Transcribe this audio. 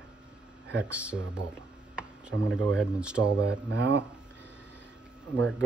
hex bolt. So I'm going to go ahead and install that now. Where it